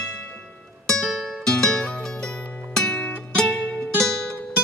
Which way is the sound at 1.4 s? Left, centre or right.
Centre.